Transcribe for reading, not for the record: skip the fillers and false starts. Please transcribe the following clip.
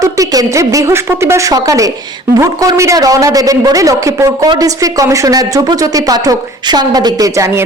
কেন্দ্রে বৃহস্পতিবার সকালে ভোটকর্মীরা রওনা দেবেন বলে লক্ষ্মীপুর কর ডিস্ট্রিক্ট কমিশনার ধ্রুবজ্যোতি পাঠক সাংবাদিকদের জানিয়েছেন।